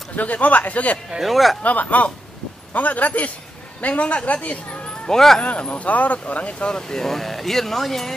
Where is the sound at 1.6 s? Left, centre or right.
Left.